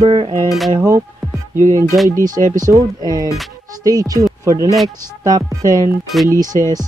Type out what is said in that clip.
And I hope you enjoyed this episode and stay tuned for the next top 10 releases.